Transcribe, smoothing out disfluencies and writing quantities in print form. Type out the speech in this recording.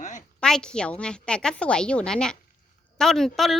ป้ายเขียวไง แต่ก็สวยอยู่นะเนี่ย ต้น